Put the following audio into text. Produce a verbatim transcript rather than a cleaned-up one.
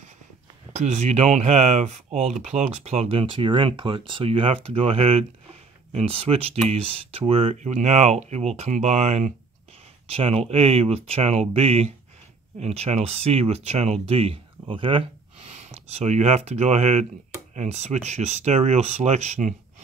Because you don't have all the plugs plugged into your input, so you have to go ahead and switch these to where it, now it will combine channel A with channel B and channel C with channel D, okay? So you have to go ahead and switch your stereo selection.